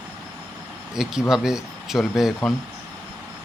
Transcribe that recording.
এ কীভাবে চলবে এখন?